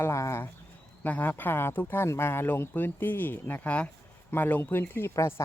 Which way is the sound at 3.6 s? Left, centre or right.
Left.